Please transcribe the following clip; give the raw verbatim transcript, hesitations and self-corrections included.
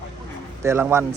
แต่รางวัล